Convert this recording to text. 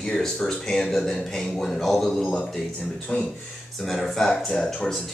Years, first Panda, then Penguin, and all the little updates in between. As a matter of fact, towards the